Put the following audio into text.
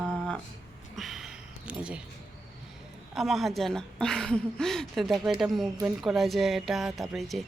এই যে আমার হাত যায় না। তো দেখো এটা মুভমেন্ট করা যায় এটা। তারপরে এই যে।